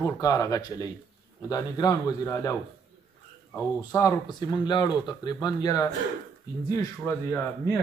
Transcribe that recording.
ټول کار هغه چلی. نو دا نګران وزیر اعلی او سهار ورپسې موږ لاړو، تقریبا یاره 25 ورځې یا میاشت.